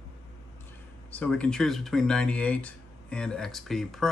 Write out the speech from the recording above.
So we can choose between 98 and XP Pro.